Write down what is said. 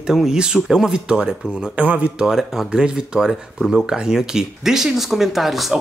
Então isso é uma vitória pro Uno, é uma vitória, é uma grande vitória pro meu carrinho aqui. Deixa aí nos comentários.